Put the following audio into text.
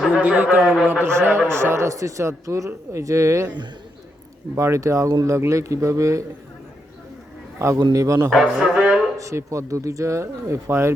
দিঘি কামিল মাদ্রাসা, শাহরাস্তি, চাঁদপুর। এই যে বাড়িতে আগুন লাগলে কিভাবে আগুন নেভানো হয় সেই পদ্ধতিটা এই ফায়ার।